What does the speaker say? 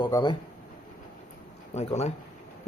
നോക്കാമേ, നോക്കിക്കോണേ.